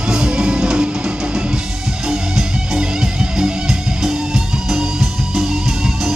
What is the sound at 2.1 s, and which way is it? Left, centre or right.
Music, centre.